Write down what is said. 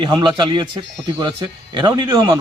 হামলা চালিয়েছে, ক্ষতি করেছে, এরাও নিরীহ মানুষ।